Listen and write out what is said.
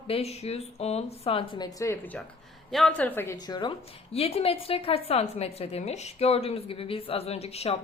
510 santimetre yapacak. Yan tarafa geçiyorum. 7 metre kaç santimetre demiş. Gördüğümüz gibi biz az önceki şablon